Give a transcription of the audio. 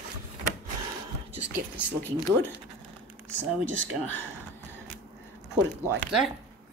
Just get this looking good. So we're just going to put it like that.